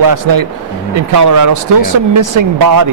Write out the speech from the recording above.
Last night in Colorado. Still some missing bodies.